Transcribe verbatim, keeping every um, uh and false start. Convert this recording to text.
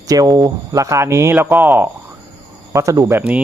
เจลราคานี้แล้วก็ วัสดุแบบนี้